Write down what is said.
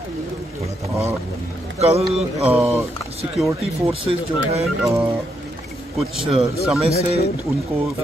कल security forces जो है, कुछ समय से उनको।